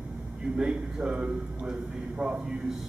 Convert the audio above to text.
You make code with the Profuse